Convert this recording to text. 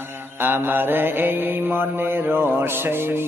আমার এই মনের সেই।